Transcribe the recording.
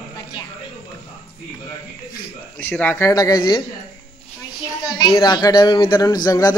अशी राखाडी टाकायची. ही राखाडी आम्ही मित्रांनो जंगलात.